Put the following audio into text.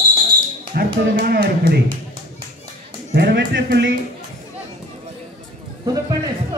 அற்புதமான ஒரு புள்ளி, ஒரு வெற்றி புள்ளி. புதுப்பேட்டை.